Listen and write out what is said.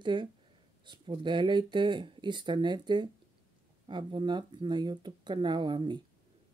Споделяйте и станете абонат на YouTube канала ми.